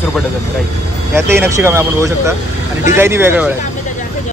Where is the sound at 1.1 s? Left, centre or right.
Centre.